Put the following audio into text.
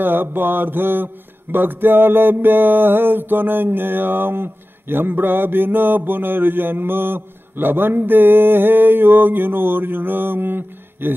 Partha bhaktya labhyastvananyayam yam prapya na punarjanma labhante yoginarjuna.